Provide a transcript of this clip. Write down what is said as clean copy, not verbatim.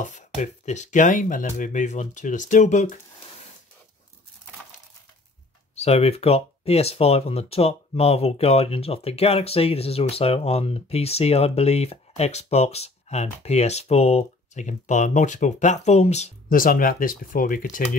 Off with this game, and then we move on to the steelbook. So we've got PS5 on the top, Marvel Guardians of the Galaxy. This is also on PC, I believe, Xbox and PS4, taken by multiple platforms. Let's unwrap this before we continue.